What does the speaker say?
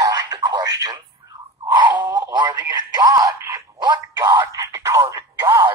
Ask the question, who were these gods? What gods? Because gods